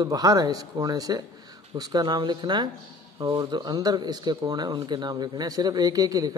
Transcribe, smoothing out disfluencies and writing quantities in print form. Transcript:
बाहर है इस कोने से उसका नाम लिखना है, और जो अंदर इसके कोण है उनके नाम लिखने हैं। सिर्फ एक एक ही लिखना।